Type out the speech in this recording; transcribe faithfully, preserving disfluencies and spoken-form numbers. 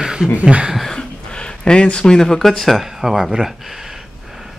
Aon smaoineamh agatsa, a Bhairbre?